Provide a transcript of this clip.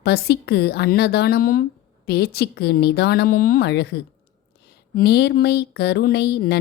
பசிக்கு அன்னதானமும் பேச்சுக்கு நிதானமும் அழகு. நேர்மை, கருணை,